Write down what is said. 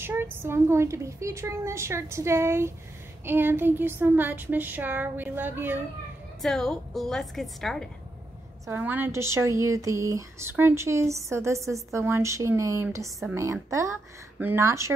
Shirt, so I'm going to be featuring this shirt today. And thank you so much, Miss Shar. We love you. So let's get started. So I wanted to show you the scrunchies. So this is the one she named Samantha. I'm not sure.